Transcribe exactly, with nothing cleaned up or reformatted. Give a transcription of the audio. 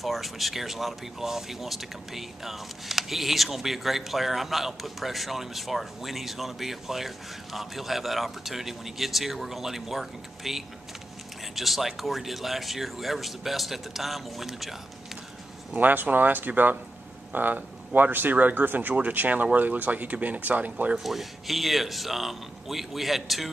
For us, which scares a lot of people off. He wants to compete. Um, he, he's gonna be a great player. I'm not gonna put pressure on him as far as when he's gonna be a player. Um, he'll have that opportunity when he gets here. We're gonna let him work and compete. And just like Corey did last year, whoever's the best at the time will win the job. And last one I'll ask you about, uh, wide receiver out of Griffin, Georgia, Chandler Worthy. Looks like he could be an exciting player for you. He is. Um, we, we had two.